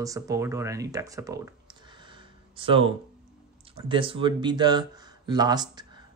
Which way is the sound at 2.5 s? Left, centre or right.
Centre.